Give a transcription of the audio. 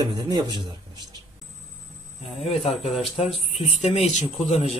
Süslemelerini yapacağız arkadaşlar. Evet arkadaşlar, süsleme için kullanacağım.